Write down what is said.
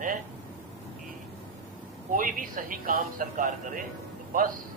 है कि कोई भी सही काम सरकार करे तो बस।